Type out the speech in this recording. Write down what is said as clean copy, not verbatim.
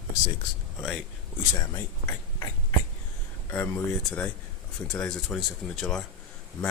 06, 08. What you saying, mate? Hey, hey, hey. We're here today. I think today's the 22nd of July.